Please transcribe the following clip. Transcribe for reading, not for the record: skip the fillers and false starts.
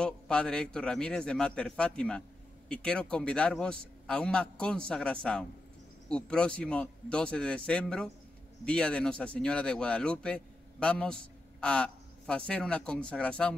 Padre Héctor Ramírez de Mater Fátima e quero convidar-vos a uma consagração. O próximo 12 de dezembro, dia de Nossa Senhora de Guadalupe, vamos a fazer uma consagração.